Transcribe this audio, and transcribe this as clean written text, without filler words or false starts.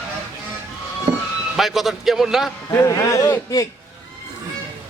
ভাই, কথা কেমন না? ঠিক।